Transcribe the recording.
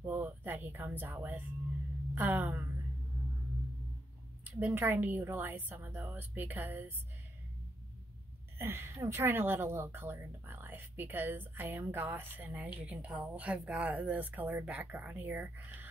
that he comes out with. I've been trying to utilize some of those because I'm trying to let a little color into my life because I am goth, and as you can tell, I've got this colored background here.